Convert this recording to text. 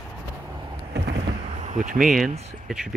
Which means it should be